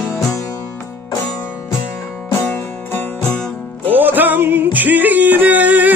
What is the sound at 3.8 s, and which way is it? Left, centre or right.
Music, right.